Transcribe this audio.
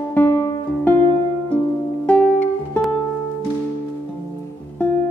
(no speech)